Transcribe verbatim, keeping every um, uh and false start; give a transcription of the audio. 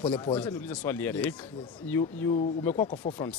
Pole pole. Wacha niulize swali, Eric. You, you umekuwa kwa forefront.